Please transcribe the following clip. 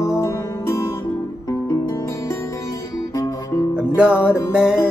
I'm not a man.